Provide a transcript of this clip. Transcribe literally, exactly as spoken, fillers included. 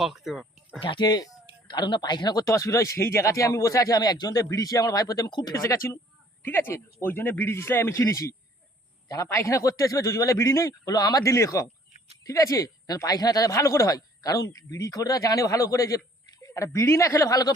যাতে কারণ না পায়খানা করতে অসুবিধা হয়, সেই জায়গাতে আমি বসে আছি। আমি একজনদের বিড়ি খেয়ে আমার ভাই প্রতি আমি খুব ফেসে গেছিলাম, ঠিক আছে? ওই জন্য বিড়ি দিসলাই আমি কিনেছি। যারা পায়খানা করতে আসবে, যদি বলে বিড়ি নেই, বলো আমার দিলে কম, ঠিক আছে? কারণ পায়খানা তাহলে ভালো করে হয়, কারণ বিড়ি খোররা জানে ভালো করে যে একটা বিড়ি না খেলে ভালো করে।